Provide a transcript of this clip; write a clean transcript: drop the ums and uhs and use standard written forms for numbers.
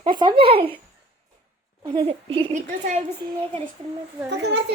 Ya sen ver. Video sahibisini niye karıştırmak zorunda? Kanka ver.